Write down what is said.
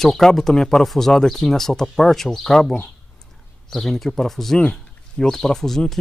O cabo também é parafusado aqui nessa outra parte, ó, o cabo, tá vendo aqui o parafusinho? E outro parafusinho aqui.